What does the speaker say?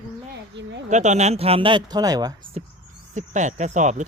แม่กินให้หมด ก็ตอนนั้นทำได้เท่าไหร่วะ18กระสอบหรือ